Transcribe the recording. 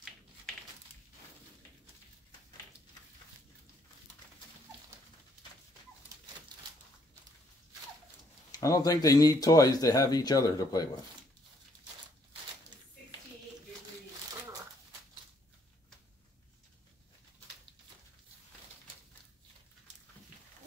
I don't think they need toys. They have each other to play with. It's 68 degrees.